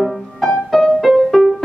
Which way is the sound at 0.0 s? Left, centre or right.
Centre.